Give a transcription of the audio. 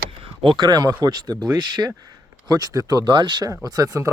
Окремо хочете ближче, хочете то далі. Оце центральна.